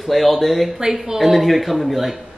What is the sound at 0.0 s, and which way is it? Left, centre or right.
Speech, centre.